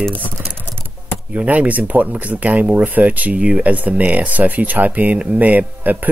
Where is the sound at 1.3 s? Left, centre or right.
Right.